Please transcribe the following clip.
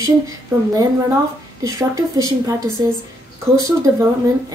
From land runoff, destructive fishing practices, coastal development,